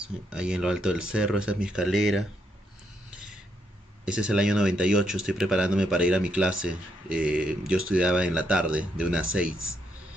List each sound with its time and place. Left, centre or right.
0.3 s speech: centre
4.0 s speech: centre